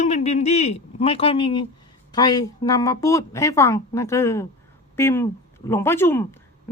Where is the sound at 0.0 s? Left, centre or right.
Centre.